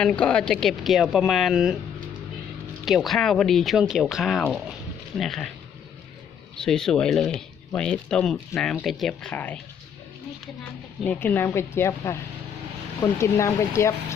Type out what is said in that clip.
มันก็จะเก็บเกี่ยวประมาณ เกี่ยวข้าวพอดีช่วงเกี่ยวข้าวนะคะ สวยๆเลย ไว้ต้มน้ำกระเจี๊ยบขาย นี่คือน้ำกระเจี๊ยบ นี่คือน้ำกระเจี๊ยบค่ะ คนกินน้ำกระเจี๊ยบ